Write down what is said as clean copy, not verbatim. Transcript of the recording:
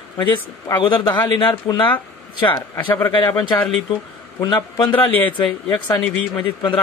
म्हणजे अगोदर 10 लिहिणार, पुन्हा 4, अशा प्रकारे आपण 4 लिहितो. पुन्हा 15 लिहायचं आहे, एक्स आणि व्ही म्हणजे 15.